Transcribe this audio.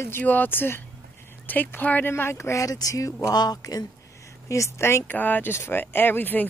You all to take part in my gratitude walk and just thank God just for everything.